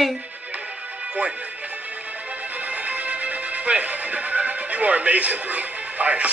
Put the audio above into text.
One. Man, you are amazing, bro. I am.